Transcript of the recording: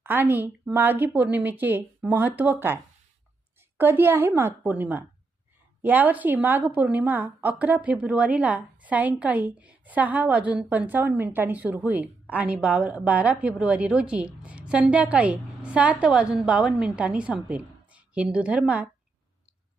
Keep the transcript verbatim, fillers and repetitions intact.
आणि माघी पौर्णिमेचे महत्त्व काय? कधी आहे माघ पौर्णिमा? यावर्षी माघ पौर्णिमा अकरा फेब्रुवारीला सायंकाळी सहा वाजून पंचावन्न मिनिटांनी सुरू होईल आणि बा बारा फेब्रुवारी रोजी संध्याकाळी सात वाजून बावन्न मिनिटांनी संपेल. हिंदू धर्मात.